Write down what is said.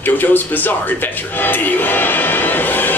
JoJo's Bizarre Adventure. Dio.